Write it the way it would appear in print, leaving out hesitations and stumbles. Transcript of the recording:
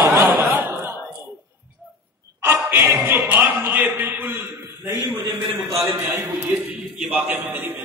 अब एक जो बात मुझे बिल्कुल नहीं, मुझे मेरे मुताले में आई वो ये थी, ये वाकया मैं कल ही।